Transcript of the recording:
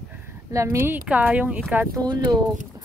Lami kayong ikatulog.